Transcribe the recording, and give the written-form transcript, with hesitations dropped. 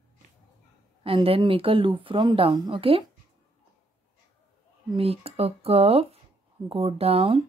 and then make a loop from down. Okay, make a curve, go down.